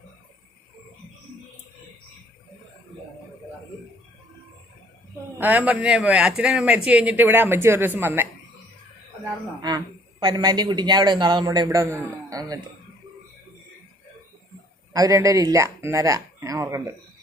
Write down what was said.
അതാ പറഞ്ഞ, അച്ഛനെ മരിച്ചു കഴിഞ്ഞിട്ട് ഇവിടെ അമ്മച്ചി ഒരു ദിവസം വന്നേ. ആ പനമാന്റെയും കുട്ടി ഞാൻ ഇവിടെ നിന്നോളാം, നമ്മുടെ ഇവിടെ വന്നിട്ട് അവർ രണ്ടുപേരും ഇല്ല അന്നേരം ഞാൻ ഓർക്കണ്ട്.